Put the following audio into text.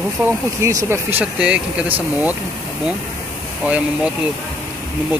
Vou falar um pouquinho sobre a ficha técnica dessa moto, tá bom? Ó, é uma moto no